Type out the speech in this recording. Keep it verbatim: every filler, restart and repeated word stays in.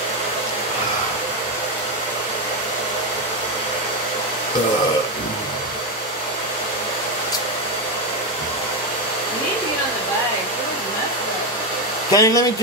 Uh, You need to get on the bike. You look messed up. Can you let me